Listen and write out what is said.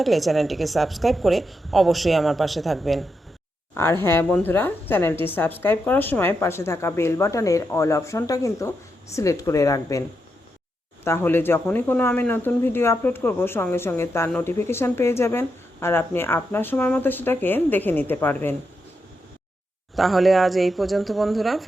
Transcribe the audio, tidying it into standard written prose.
থাকলে চ্যানেলটিকে সাবস্ক্রাইব করে অবশ্যই আমার পাশে থাকবেন। আর হ্যাঁ বন্ধুরা, চ্যানেলটি সাবস্ক্রাইব করার সময় পাশে থাকা বেল বাটনের অল অপশনটা কিন্তু সিলেক্ট করে রাখবেন। তাহলে যখনই কোনো আমি নতুন ভিডিও আপলোড করব, সঙ্গে সঙ্গে তার নোটিফিকেশান পেয়ে যাবেন আর আপনি আপনার সময় মতো সেটাকে দেখে নিতে পারবেন। তাহলে আজ এই পর্যন্ত বন্ধুরা।